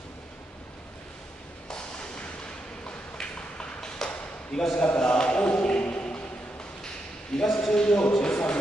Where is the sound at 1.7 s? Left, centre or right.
Left.